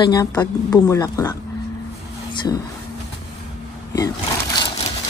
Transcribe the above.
Niya pag bumulaklak. So, yan.